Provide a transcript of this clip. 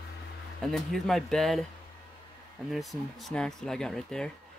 And then here's my bed, and there's some snacks that I got right there.